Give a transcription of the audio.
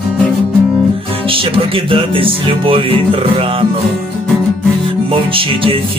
Ще прокидатись любові рано, мовчить.